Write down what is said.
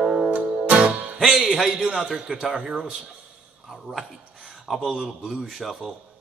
Hey, how you doing out there, Guitar Heroes? All right, how about a little blues shuffle?